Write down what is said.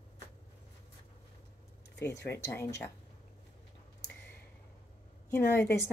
Fear, threat, danger. You know, there's